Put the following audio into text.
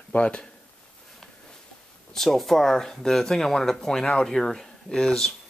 But so far, the thing I wanted to point out here is